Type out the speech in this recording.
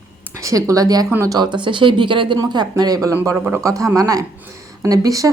সেগুলো দিয়ে এখনও চলতেছে। সেই ভিখারিদের মুখে আপনারাই বলেন বড় বড় কথা মানায়? মানে বিশ্বাস।